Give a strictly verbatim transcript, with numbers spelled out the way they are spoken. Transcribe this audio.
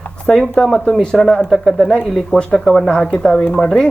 ಸಂಯುಕ್ತ ಮತ್ತು ಮಿಶ್ರಣ ಅಂತಕ್ಕದ್ದನ್ನ ಇಲ್ಲಿ ಕೋಷ್ಟಕವನ್ನು ಹಾಕಿ ತಾವೇನ್ ಮಾಡ್ರಿ.